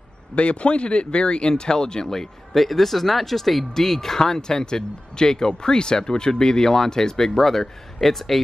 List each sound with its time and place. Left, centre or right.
0.4 s speech: left
1.5 s speech: left
2.0 s speech: centre